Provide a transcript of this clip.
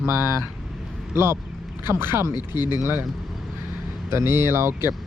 มารอบค่ำๆอีกทีหนึ่งแล้วกัน ตอนนี้เราเก็บ